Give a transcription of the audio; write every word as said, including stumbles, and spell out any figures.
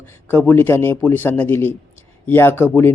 कबुली त्याने पोलिसांना दिली. या कबुली.